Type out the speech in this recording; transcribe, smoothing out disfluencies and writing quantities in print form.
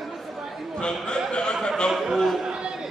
Tallar da aka ɗauko.